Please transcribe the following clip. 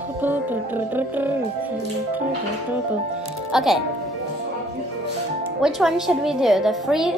Okay. Which one should we do? The free